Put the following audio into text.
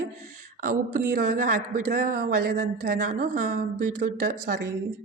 ಉಪ್ಪು ನೀರೊಳಗೆ ಹಾಕಿಬಿಟ್ರೆ ಒಳ್ಳೇದಂತ ನಾನು ಬೀಟ್ರೂಟ್ ಸಾರಿ.